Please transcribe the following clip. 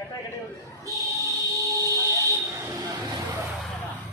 खड़े हो।